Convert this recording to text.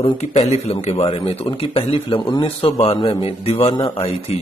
और उनकी पहली फिल्म के बारे में, तो उनकी पहली फिल्म 1992 में दीवाना आई थी।